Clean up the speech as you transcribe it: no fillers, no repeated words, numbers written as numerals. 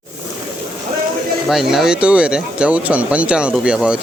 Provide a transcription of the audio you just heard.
ભાઈ, નવી તુવેર 1495 રૂપિયા ભાવ.